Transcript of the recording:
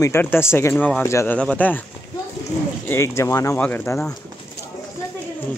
Metre 10 second में भाग जाता था, पता है? एक ज़माना हुआ करता था।